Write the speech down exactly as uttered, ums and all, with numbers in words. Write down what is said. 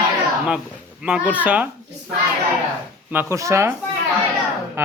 মাকড়সা, মাকড়সা।